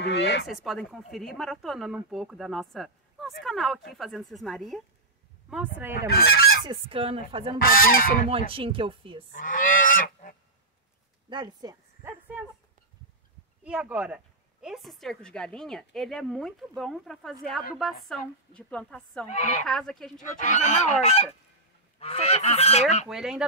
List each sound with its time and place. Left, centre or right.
0.0 s speech: left
0.5 s a woman's voice: centre
6.3 s goose: left
6.6 s speech: right
7.5 s goose: left
8.3 s speech: right
9.3 s goose: left
11.2 s speech: centre
13.7 s a woman's voice: centre
19.2 s goose: left
19.6 s a woman's voice: centre
20.2 s goose: left
23.0 s a woman's voice: centre